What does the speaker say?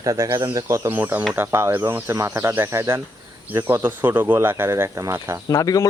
এটা দেখায় দেন যে কত মোটা মোটা পা, এবং হচ্ছে মাথাটা দেখায় দেন যে কত ছোট গোল আকারের একটা মাথা। নাভি কম্বল।